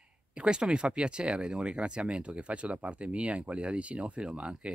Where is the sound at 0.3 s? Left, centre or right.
Right.